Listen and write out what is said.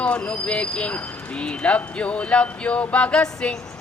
నువ్వే king. We love you, love you Bhagat Singh.